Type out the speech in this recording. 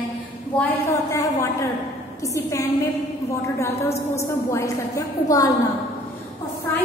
Boil का होता है वाटर, किसी पैन में वाटर डालकर उसको उसमें बॉयल करते हैं, उबालना। और फ्राई।